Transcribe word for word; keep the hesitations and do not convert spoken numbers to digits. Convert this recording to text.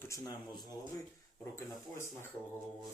Починаємо з голови, руки на пояс, нахил головою.